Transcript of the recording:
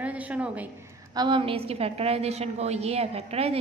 हो गई। अब हमने इसकी फैक्टराइजेशन को, ये है फैक्टराइजेशन।